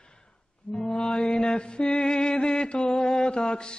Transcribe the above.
Μα είναι φίδι το ταξίδι.